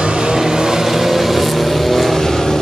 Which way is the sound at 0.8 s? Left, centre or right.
Centre.